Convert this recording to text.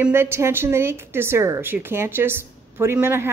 Him the attention that he deserves. You can't just put him in a